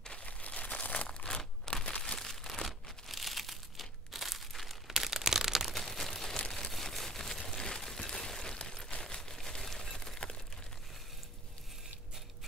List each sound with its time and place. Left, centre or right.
0.0 s crumpling: left
1.2 s crumpling: centre
2.1 s crumpling: centre
6.3 s a sound: centre